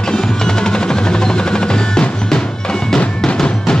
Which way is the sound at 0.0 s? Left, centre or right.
Left.